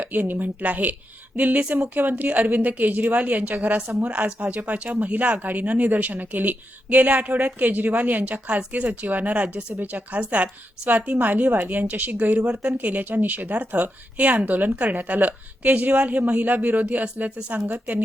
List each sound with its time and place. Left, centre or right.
0.0 s a woman's voice: right